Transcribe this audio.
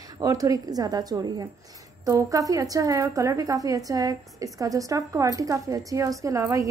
और थोड़ी ज़्यादा चौड़ी है, तो काफ़ी अच्छा है और कलर भी काफ़ी अच्छा है। इसका जो स्टफ क्वालिटी काफ़ी अच्छी है। उसके अलावा ये।